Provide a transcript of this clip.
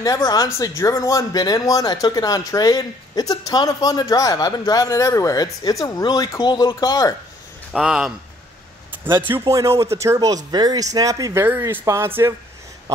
Never honestly driven one, been in one. I took it on trade. It's a ton of fun to drive. I've been driving it everywhere. It's a really cool little car. The 2.0 with the turbo is very snappy, very responsive.